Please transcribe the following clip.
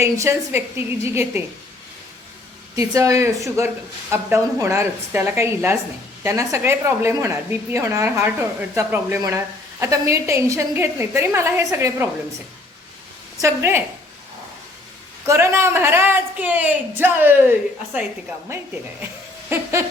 Tensions व्यक्ती जी घेते तिचं sugar up down होणारच, त्याला काही इलाज नाही. त्यांना सगळे प्रॉब्लेम होणार, BP होणार, हार्टचा प्रॉब्लेम होणार. आता मी टेन्शन घेत नाही तरी मला हे सगळे प्रॉब्लेम्स आहेत सगळे. कोरोना महाराज के जय असं आहे ते काम, माहिती आहे काय?